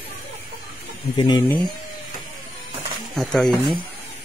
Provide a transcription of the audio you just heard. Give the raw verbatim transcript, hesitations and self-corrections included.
Mungkin ini atau ini.